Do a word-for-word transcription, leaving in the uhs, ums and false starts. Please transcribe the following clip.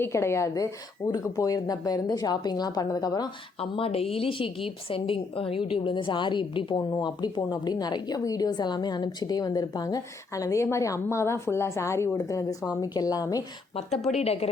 கிடையாது. ஊருக்கு போயிருந்தப்ப இருந்து ஷாப்பிங்லாம் பண்ணதுக்கப்புறம் அம்மா daily she keep sending யூடியூப்லேருந்து sorry இப்படி போடணும், அப்படி போடணும் அப்படின்னு நிறைய வீடியோஸ் எல்லாமே அனுப்பிச்சிட்டே வந்திருப்பாங்க. அண்ட் அதே மாதிரி அம்மா தான் ஃபுல்லாக சாரீ உடுத்துனது சுவாமிக்கு எல்லாமே. மற்றபடி டெக்கரேட்.